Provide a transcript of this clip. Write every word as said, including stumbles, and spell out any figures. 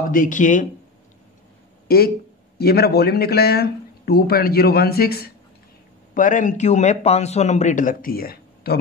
अब देखिए एक ये मेरा वॉल्यूम निकला है two point zero one six per M cube में पाँच सौ नंबर ईंट लगती है। तो।